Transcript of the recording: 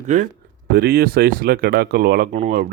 பெரிய சைஸில் கிடாக்கள் வளர்க்கணும்.